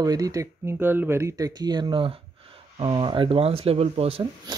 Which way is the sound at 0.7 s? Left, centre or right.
Right.